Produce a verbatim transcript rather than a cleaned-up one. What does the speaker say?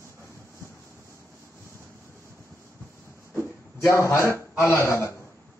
जब हर अलग अलग हो।